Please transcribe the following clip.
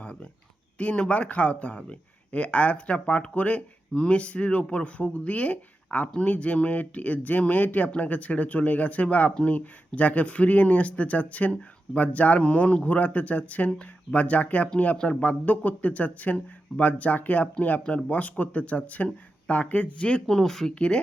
হবে, তিনবার খাওয়াতে হবে। এই আয়াতটা পাঠ করে মিশ্রির ওপর ফুঁক দিয়ে আপনি যে মেয়েটি আপনাকে ছেড়ে চলে গেছে বা আপনি যাকে ফিরিয়ে নিয়ে আসতে চাচ্ছেন বা যার মন ঘোরাতে চাচ্ছেন বা যাকে আপনি আপনার বাধ্য করতে চাচ্ছেন বা যাকে আপনি আপনার বশ করতে চাচ্ছেন, তাকে যে কোনো ফিকিরে।